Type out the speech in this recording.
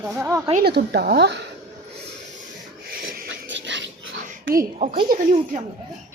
கையில் தொட்டா. ஏய், அவ கையை கழுவி விட்டுறாங்க.